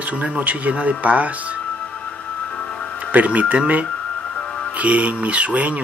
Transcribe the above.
Una noche llena de paz. Permíteme que en mis sueños